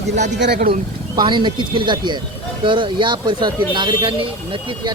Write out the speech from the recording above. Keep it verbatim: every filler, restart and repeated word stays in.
जिल्हाधिकाऱ्याकडून पाहणी नक्कीच केली जाते आहे. तर या परिसरातील नागरिकांनी नक्कीच या.